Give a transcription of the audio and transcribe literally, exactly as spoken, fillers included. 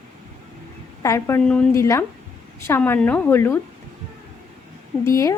তারপর নুন দিলাম, সামান্য হলুদ দিয়ে।